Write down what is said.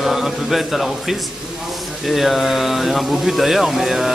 Un peu bête à la reprise et un beau but d'ailleurs, mais.